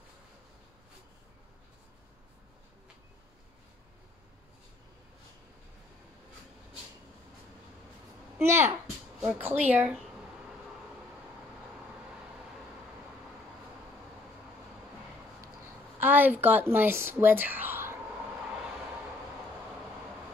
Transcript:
Now, we're clear. I've got my sweater on.